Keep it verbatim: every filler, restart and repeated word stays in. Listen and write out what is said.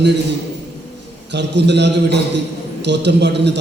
എഴുതി കാർക്കൂന്തലാകെ വിടർത്തി തോറ്റംപാട്ടിന്.